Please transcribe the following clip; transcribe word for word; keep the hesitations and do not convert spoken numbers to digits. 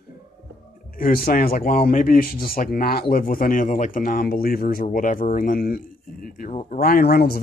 Who's saying is like, well, maybe you should just like not live with any of the like the non-believers or whatever. And then Ryan Reynolds'